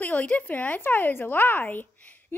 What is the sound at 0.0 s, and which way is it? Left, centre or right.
A woman's voice, left.